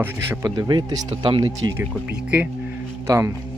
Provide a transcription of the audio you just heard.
Уважніше подивитись, то там не тільки копійки, там.